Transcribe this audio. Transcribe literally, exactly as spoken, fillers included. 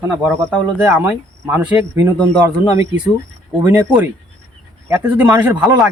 না, বড় কথা হলো যে আমি মানুষের বিনোদন দেওয়ার জন্য আমি কিছু অভিনয় করি, এতে যদি মানুষের ভালো লাগে।